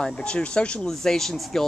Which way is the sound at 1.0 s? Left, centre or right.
Centre.